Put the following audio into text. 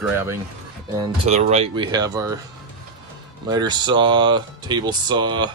Grabbing. And to the right we have our miter saw, table saw.